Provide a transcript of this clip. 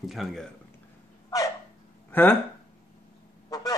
He hung up. Huh? What's up?